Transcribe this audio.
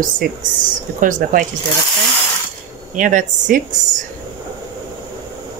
6, because the white is the other side. Yeah, that's 6.